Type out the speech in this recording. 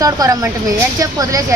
తోడుకోరమ్మంటే మీ అని చెప్పి వదిలేసి.